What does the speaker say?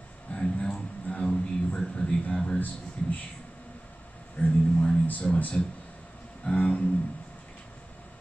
We work for late hours, we finish early in the morning. So I said,